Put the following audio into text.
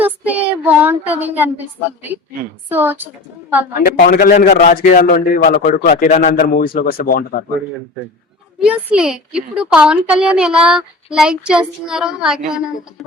వస్తే బాగుంటది అనిపిస్తుంది. సో చూద్దాం. అంటే పవన్ కళ్యాణ్ గారు రాజకీయాల్లో ఉండి వాళ్ళ కొడుకు అకీరా నందన్ మూవీస్ లోకి వస్తే బాగుంటుంది. ఆబ్వియస్లీ ఇప్పుడు పవన్ కళ్యాణ్ ఎలా లైక్ చేస్తున్నారో.